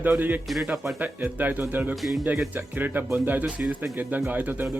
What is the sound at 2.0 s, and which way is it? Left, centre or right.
Speech, centre.